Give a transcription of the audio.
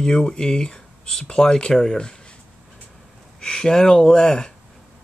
WE Supply Carrier. Chenoweth.